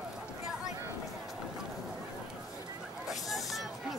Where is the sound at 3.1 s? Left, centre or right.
Centre.